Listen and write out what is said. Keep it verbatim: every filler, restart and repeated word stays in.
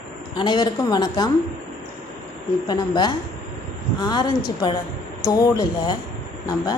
அனைவருக்கும் வணக்கம். இப்போ நம்ம ஆரஞ்சு பழ தோலில் நம்ம.